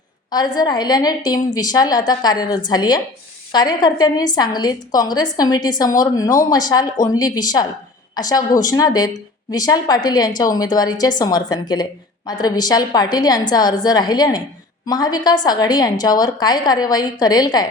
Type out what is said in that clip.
अर्ज राहिल्याने टीम विशाल आता कार्यरत झाली आहे. कार्यकर्त्यांनी सांगलीत काँग्रेस कमिटीसमोर नो मशाल ओनली विशाल अशा घोषणा देत विशाल पाटील यांच्या उमेदवारीचे समर्थन केले. मात्र विशाल पाटील यांचा अर्ज राहिल्याने महाविकास आघाडी यांच्यावर काय कार्यवाही करेल काय?